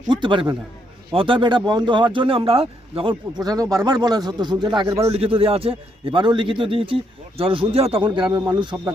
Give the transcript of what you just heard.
উঠতে পারবে না। অতএব এটা বন্ধ হওয়ার জন্য আমরা যখন প্রশাসন বারবার বলা সত্ত্বেও শুনছে না, আগের বারও লিখিত দেওয়া আছে, এবারও লিখিত দিয়েছি, যখন শুনছে না তখন গ্রামের মানুষ সব।